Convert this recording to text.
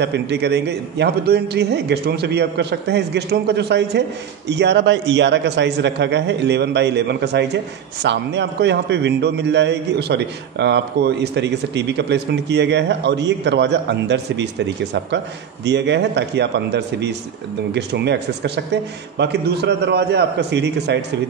आप एंट्री करेंगे। यहाँ पे दो एंट्री है, गेस्ट रूम से भी आप कर सकते हैं। इस गेस्ट रूम का जो साइज़ है 11 बाई 11 का साइज़ रखा गया है, 11 बाई 11 का साइज़ है। सामने आपको यहाँ पे विंडो मिल जाएगी, सॉरी आपको इस तरीके से टीवी का प्लेसमेंट किया गया है और ये एक दरवाज़ा अंदर से भी इस तरीके से आपका दिया गया है ताकि आप अंदर से भी इस गेस्ट रूम में एक्सेस कर सकते हैं। बाकी दूसरा दरवाज़ा आपका सीढ़ी के साइड से भी।